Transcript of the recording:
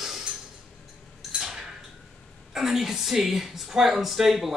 And then you can see it's quite unstable.